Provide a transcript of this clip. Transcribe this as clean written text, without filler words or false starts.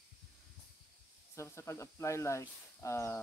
So sa pag-apply like